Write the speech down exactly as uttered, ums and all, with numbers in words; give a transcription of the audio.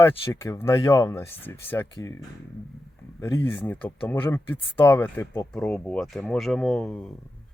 Датчики в наявності всякі різні. Тобто можемо підставити, попробувати, можемо.